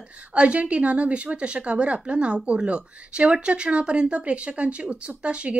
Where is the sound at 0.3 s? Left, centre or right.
Right.